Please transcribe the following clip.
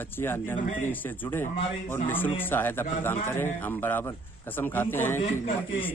बच्चियां निरंतर से जुड़े और निःशुल्क सहायता प्रदान करें। हम बराबर कसम खाते हैं कि।